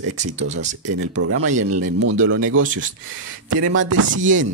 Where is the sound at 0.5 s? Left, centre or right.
Right.